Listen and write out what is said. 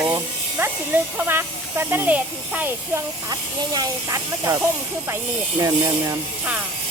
มันสิลึกเพราะว่าสแตนเลสที่ใช้เครื่องตัดใหญ่ๆตัดมันจะคมคือใบมีด แม่นแม่นแม่น ค่ะ